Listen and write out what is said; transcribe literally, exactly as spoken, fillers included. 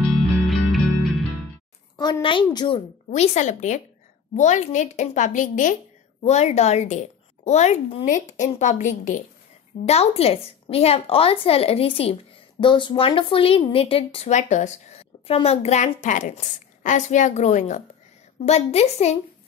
On ninth June, we celebrate World Knit in Public Day, World Doll Day, World Knit in Public Day. Doubtless, we have all received those wonderfully knitted sweaters from our grandparents as we are growing up. But this thing